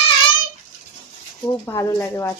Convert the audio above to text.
খুব ভালো লাগে।